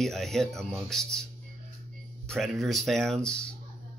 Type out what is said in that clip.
A hit amongst Predators fans.